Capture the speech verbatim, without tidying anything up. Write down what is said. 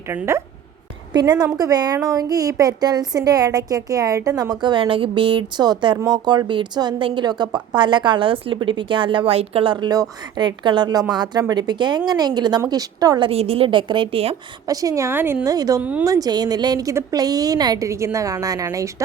ണ്ട്. പിന്നെ നമുക്ക് വേണമെങ്കിൽ ഈ പെറ്റൽസിന്റെ ഇടയ്ക്കൊക്കെ ആയിട്ട് നമുക്ക് വേണമെങ്കിൽ ബീഡ്സോ തെർമോക്കോൾ ബീഡ്സോ എന്തെങ്കിലുമൊക്കെ പല കളേഴ്സിൽ പിടിപ്പിക്കാം. അല്ല വൈറ്റ് കളറിലോ റെഡ് കളറിലോ മാത്രം പിടിപ്പിക്കാം. എങ്ങനെയെങ്കിലും നമുക്ക് ഇഷ്ടമുള്ള രീതിയിൽ ഡെക്കറേറ്റ് ചെയ്യാം. പക്ഷേ ഞാൻ ഇന്ന് ഇതൊന്നും ചെയ്യുന്നില്ല. എനിക്കിത് പ്ലെയിൻ ആയിട്ടിരിക്കുന്ന കാണാനാണ് ഇഷ്ടം.